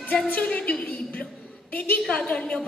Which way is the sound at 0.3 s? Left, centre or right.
Left.